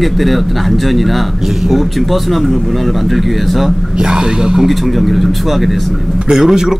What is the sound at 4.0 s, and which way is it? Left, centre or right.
Speech, right.